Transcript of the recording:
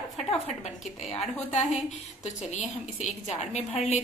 फटाफट बन के तैयार होता है। तो चलिए हम इसे एक जार में भर लेते।